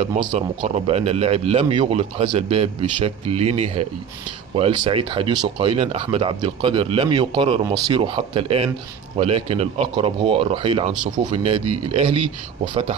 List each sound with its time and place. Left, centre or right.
0.0 s speech: right